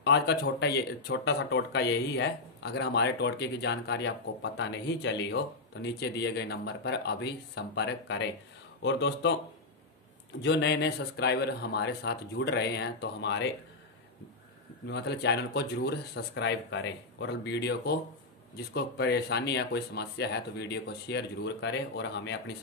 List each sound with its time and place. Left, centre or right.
0.0 s speech: left
10.4 s speech: left
14.9 s speech: left